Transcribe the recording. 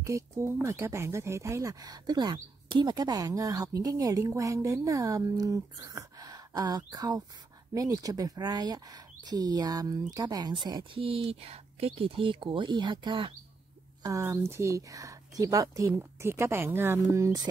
Cái cuốn mà các bạn có thể thấy là, tức là khi mà các bạn học những cái nghề liên quan đến Kaufmännischer Bereich á, thì các bạn sẽ thi cái kỳ thi của IHK. Thì các bạn sẽ.